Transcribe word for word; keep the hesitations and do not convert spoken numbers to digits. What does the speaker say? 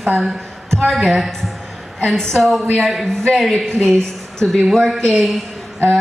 Fund target. And so we are very pleased to be working.